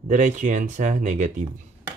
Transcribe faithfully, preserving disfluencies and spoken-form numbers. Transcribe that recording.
Diretso yan sa negative.